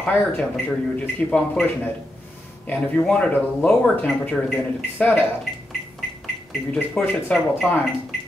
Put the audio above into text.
Higher temperature, you would just keep on pushing it. And if you wanted a lower temperature than it's set at, if you just push it several times,